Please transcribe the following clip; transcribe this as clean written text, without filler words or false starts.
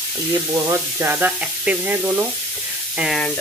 ये बहुत ज़्यादा एक्टिव हैं दोनों। एंड।